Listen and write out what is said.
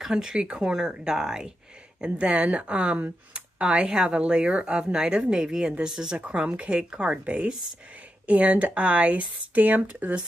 Country Corner die. And then I have a layer of Night of Navy, and this is a Crumbcake card base. And I stamped the